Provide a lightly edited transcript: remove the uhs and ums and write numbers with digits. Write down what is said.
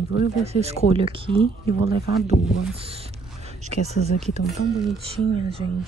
Vou ver se eu escolho aqui e vou levar duas. Acho que essas aqui estão tão bonitinhas, gente.